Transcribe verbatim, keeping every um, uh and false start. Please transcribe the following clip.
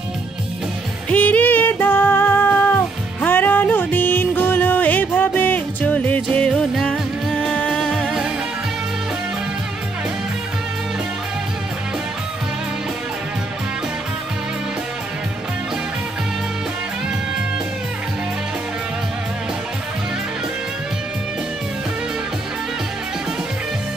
ফিরিয়ে দাও হারানো দিনগুলো, এভাবে চলে যেও না।